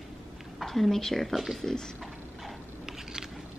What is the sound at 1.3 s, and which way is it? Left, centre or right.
Speech, centre.